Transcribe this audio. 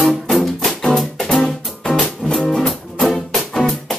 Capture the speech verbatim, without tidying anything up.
(no speech)